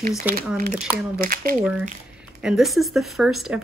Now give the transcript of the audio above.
Tuesday on the channel before, and this is the first ever